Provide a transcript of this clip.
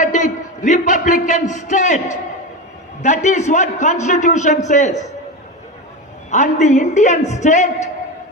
Republican state. That is what Constitution says. And the Indian state.